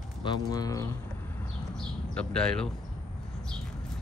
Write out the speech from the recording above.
Bông đầm đầy luôn.